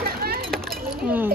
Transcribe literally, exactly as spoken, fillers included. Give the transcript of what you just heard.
Hmm.